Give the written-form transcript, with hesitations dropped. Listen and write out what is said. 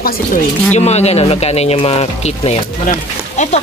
Kasi ito eh. Yung mga ganon, magkano yung mga kit na yun? Ito,